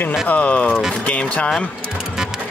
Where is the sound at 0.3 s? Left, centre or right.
Left.